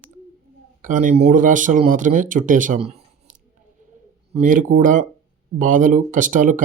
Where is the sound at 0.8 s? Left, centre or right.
Right.